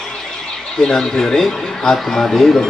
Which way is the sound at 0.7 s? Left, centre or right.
Centre.